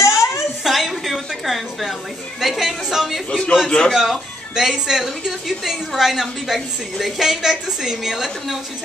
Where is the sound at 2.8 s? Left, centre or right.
Centre.